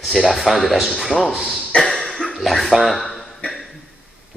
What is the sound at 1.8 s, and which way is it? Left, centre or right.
Cough, centre.